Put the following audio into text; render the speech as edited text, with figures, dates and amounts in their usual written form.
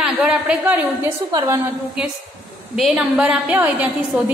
આગળ આપણે કર્યું કે શું કરવાનું હતું કે બે નંબર આપ્યા હોય ત્યાંથી શોધી.